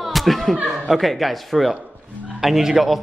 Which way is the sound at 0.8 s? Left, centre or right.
Centre.